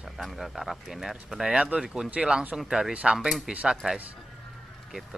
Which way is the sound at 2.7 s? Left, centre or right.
Centre.